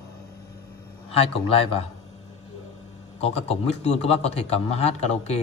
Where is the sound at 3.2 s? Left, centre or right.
Centre.